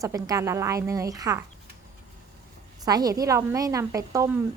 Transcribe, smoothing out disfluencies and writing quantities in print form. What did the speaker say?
จะเป็นการละลายเนยค่ะ สาเหตุที่เราไม่นำไปต้ม